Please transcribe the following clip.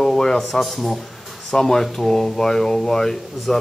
A sad smo samo eto za.